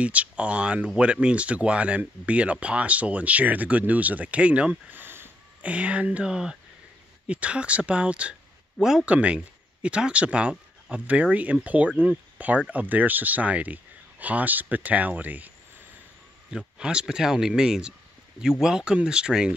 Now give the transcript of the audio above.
On what it means to go out and be an apostle and share the good news of the kingdom. And he talks about welcoming. He talks about a very important part of their society, hospitality. You know, hospitality means you welcome the stranger.